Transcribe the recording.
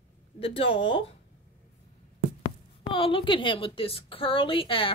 The doll. Oh, look at him with this curly